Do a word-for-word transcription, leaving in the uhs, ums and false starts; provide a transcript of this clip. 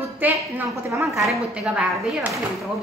Tutte, non poteva mancare Bottega Verde. Io alla fine mi trovo.